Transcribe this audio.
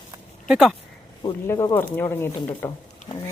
കേക്കോ. പുല്ലൊക്കെ കുറഞ്ഞു തുടങ്ങിയിട്ടുണ്ട് കേട്ടോ.